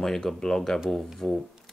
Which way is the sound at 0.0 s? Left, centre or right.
Centre.